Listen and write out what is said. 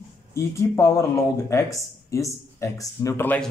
E की power log x is x, neutralize.